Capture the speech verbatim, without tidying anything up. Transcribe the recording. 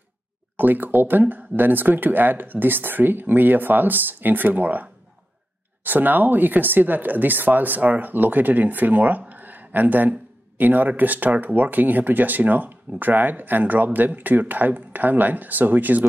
Click open, then it's going to add these three media files in Filmora. So now you can see that these files are located in Filmora, and then in order to start working, you have to just, you know, drag and drop them to your time timeline, so which is going